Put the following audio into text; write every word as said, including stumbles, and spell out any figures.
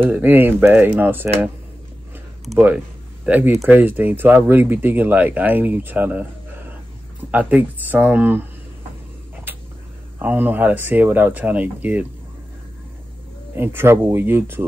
It ain't bad, you know what I'm saying? But that be a crazy thing too. I really be thinking like I ain't even trying to. I think some, I don't know how to say it without trying to get in trouble with YouTube.